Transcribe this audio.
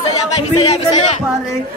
Bisaya, Bisaya, Pumili ka na, pare.